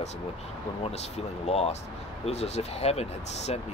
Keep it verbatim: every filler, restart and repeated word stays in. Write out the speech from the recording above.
When, when one is feeling lost. It was as if heaven had sent me.